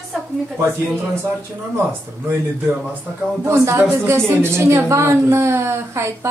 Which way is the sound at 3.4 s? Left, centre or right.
Right.